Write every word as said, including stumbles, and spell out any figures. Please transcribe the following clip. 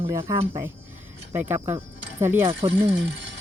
เรือข้ามไป ไปกลับกับเฉลี่ยคนหนึ่ง